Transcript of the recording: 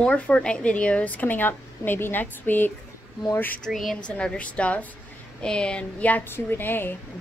More Fortnite videos coming up maybe next week. More streams and other stuff. And yeah, Q&A.